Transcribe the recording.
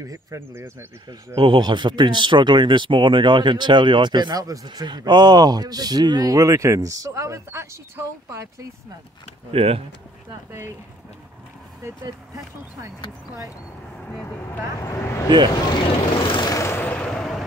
Hip friendly, isn't it? Because oh, I've been struggling this morning, I can tell you. I can. Getting out there's the tricky bit. Oh, gee willikins. But I was actually told by a policeman that the petrol tank is quite near the back. Yeah.